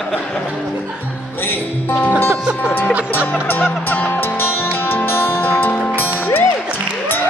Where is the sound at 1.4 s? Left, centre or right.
Left.